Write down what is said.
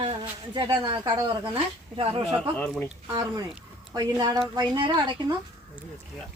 ചേട്ടാ, കട തുറക്കുന്നത് ഷോപ്പ്? 6 മണി. 6 മണി. വൈകുന്നേരം അടയ്ക്കുന്നു.